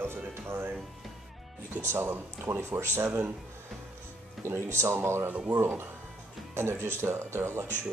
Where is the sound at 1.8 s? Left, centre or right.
Right.